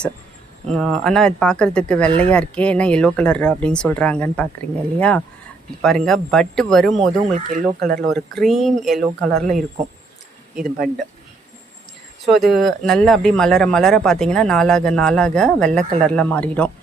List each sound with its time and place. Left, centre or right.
0.7 s speech: centre
7.3 s speech: right
8.1 s speech: centre
12.2 s speech: centre